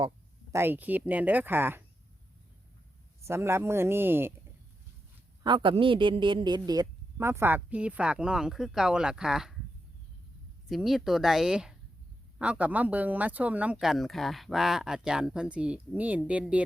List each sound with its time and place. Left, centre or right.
0.5 s speech: centre
3.2 s speech: centre
5.4 s a man's voice: centre
10.7 s speech: centre